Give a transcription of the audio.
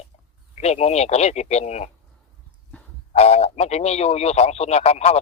เลขงูนี่ก็เลยสิเป็น มันสิมีอยู่สองชุดนะครับเฮาก็